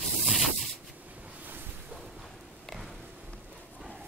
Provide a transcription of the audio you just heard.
(no speech)